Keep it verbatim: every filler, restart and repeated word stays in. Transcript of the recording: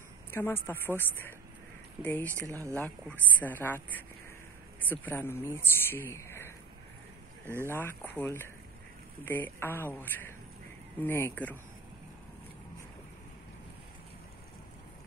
Cam asta a fost de aici, de la Lacul Sărat, supranumit și Lacul de Aur Negru.